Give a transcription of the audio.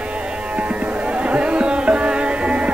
(no speech)